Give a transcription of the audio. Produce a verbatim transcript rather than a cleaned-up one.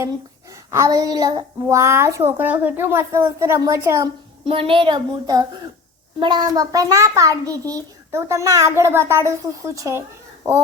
આ બધું. વાહ, છોકરો કેટલું મસ્ત મસ્ત રમે છે. મને રમવું તો, પણ મારા પપ્પાએ ના પાડી દીધી. તો હું તમને આગળ બતાડું શું શું છે. ઓ.